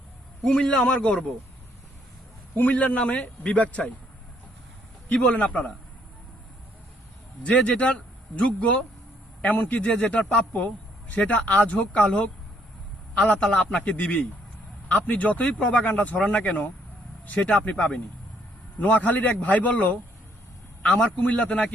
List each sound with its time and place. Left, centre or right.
0.4 s a man's voice: centre
2.6 s speech: left
5.0 s speech: centre
7.4 s a man's voice: centre
13.4 s a man's voice: centre
13.8 s a man's voice: left
20.8 s a man's voice: centre